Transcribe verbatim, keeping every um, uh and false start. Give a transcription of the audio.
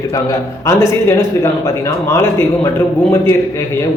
இருக்காங்க. அந்த செய்தியில் என்ன சொல்லியிருக்காங்க பார்த்தீங்கன்னா, மாலத்தீவு மற்றும் பூமத்திய ரேகையை.